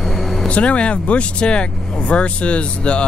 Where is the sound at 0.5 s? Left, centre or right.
Left.